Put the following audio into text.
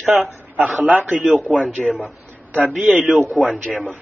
Akhlaqi iliyokuwa njema, tabia iliyokuwa njema.